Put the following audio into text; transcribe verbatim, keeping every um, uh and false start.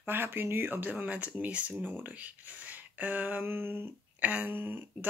Waar heb je nu op dit moment het meeste nodig? Um, en